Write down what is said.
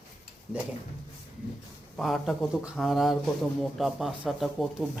দেখেন পাটা কত খাড়া আর কত মোটা, পাছাটা কত।